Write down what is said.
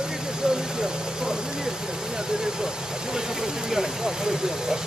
Видите, что они делают? Милиция меня бережет. А что вы сопротивляетесь?